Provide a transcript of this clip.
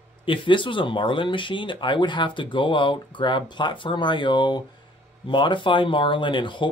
If this was a Marlin machine, I would have to go out, grab PlatformIO, modify Marlin, and hope